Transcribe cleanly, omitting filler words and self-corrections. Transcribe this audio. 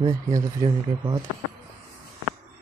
में यहाँ से फ्री होने के बाद।